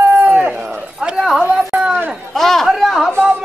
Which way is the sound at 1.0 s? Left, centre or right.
Centre.